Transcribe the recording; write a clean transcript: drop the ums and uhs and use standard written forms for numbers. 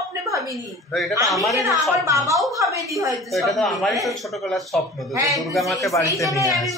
ভাবিনি। এটা তো আমারই আমার বাবাও ভাবেনি হয়তো। এটা তো আমারই তো ছোটবেলার স্বপ্ন, দুর্গা মাকে বাড়িতে নিয়ে আসা।